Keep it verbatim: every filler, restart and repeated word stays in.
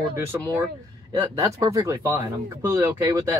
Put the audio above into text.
Do some more. Yeah, that's perfectly fine. I'm completely okay with that.